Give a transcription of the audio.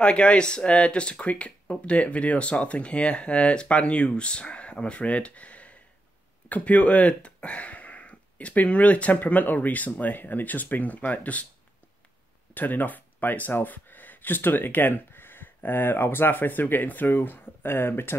Hi guys, just a quick update video sort of thing here. It's bad news, I'm afraid. Computer, it's been really temperamental recently, and it's just been like just turning off by itself. It's just done it again. I was halfway through getting through my